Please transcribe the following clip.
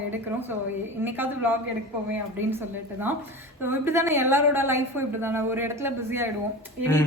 எடுக்கிறோம். ஸோ இன்னைக்காவது vlog எடுப்போமே அப்படின்னு சொல்லிட்டு தான். ஸோ இப்படி தானே எல்லாரோட லைஃப்பும் இப்படி தானே, ஒரு இடத்துல பிஸி ஆகிடுவோம். எனி.